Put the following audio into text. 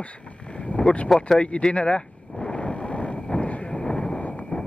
Good spot to eat your dinner there.